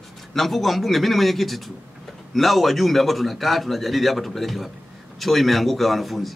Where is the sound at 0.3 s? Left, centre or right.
Centre.